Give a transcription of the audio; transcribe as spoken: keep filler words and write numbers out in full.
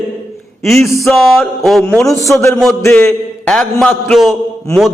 ঈশ্বর ও মনুষ্যদের মধ্যে একমাত্র।